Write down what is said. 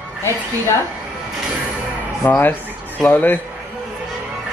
That's better. Nice. Slowly.